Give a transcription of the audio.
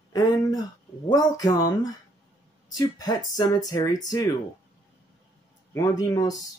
And welcome to Pet Sematary 2. One of the most